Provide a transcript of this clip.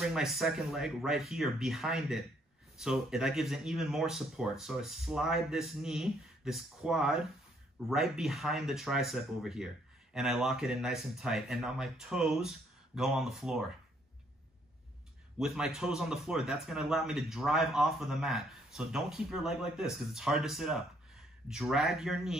Bring my second leg right here behind it. So that gives it even more support. So I slide this knee, this quad, right behind the tricep over here. And I lock it in nice and tight. And now my toes go on the floor. With my toes on the floor, that's gonna allow me to drive off of the mat. So don't keep your leg like this because it's hard to sit up. Drag your knee.